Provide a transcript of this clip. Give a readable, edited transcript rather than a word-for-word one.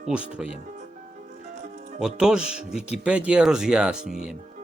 Устроєм. Отож, Вікіпедія роз'яснює.